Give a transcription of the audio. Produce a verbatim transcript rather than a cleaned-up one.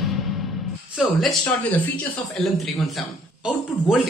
So let's start with the features of L M three one seven. Output voltage.